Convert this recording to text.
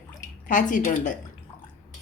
കാച്ചിയിട്ടുണ്ട്.